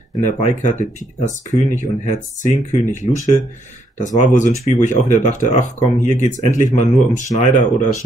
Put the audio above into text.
In der Beikarte Pik Ass König und Herz 10 König Lusche. Das war wohl so ein Spiel, wo ich auch wieder dachte, ach komm, hier geht's endlich mal nur um Schneider oder